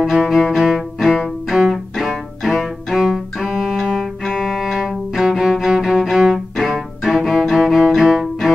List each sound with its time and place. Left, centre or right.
0.0 s music: centre
1.2 s bowed string instrument: centre
4.3 s cello: centre